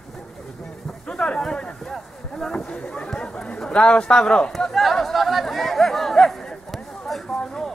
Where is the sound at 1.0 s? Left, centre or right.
Left.